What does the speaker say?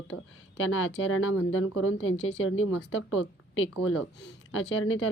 होतं. त्यानं आचार्यांना वंदन करून त्यांच्या चरणी मस्तक टेकवलं. आचार्यांनी त्याला.